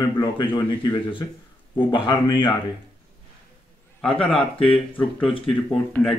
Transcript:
में ब्लॉकेज होने की वजह से वो बाहर नहीं आ रही। अगर आपके फ्रुक्टोज की रिपोर्ट।